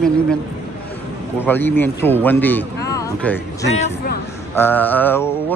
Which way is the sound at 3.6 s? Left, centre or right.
Left.